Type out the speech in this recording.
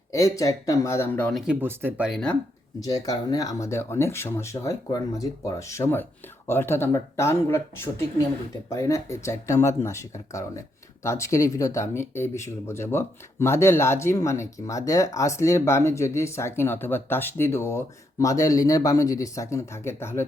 এই চারটা মাদ আমরা অনেকেই বুঝতে পারি না, যে কারণে আমাদের অনেক সমস্যা হয় কোরআন মাজিদ পড়ার সময়। অর্থাৎ আমরা টানগুলো সঠিক নিয়ম করতে পারি না এই চারটা মাদ না শেখার কারণে। তো আজকের এই ভিডিওতে আমি এই বিষয়গুলো বোঝাবো। মাদে লাজিম মানে কি? মাদে আসলির বামে যদি সাকিন অথবা তাসদিদ ও মাদের লিনের বামে যদি সাকিন থাকে তাহলে